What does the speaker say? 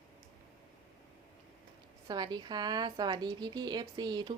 สวัสดีค่ะ สวัสดีพี่พี่ FC